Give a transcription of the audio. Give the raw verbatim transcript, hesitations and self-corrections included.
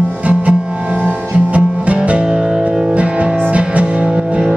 (no speech)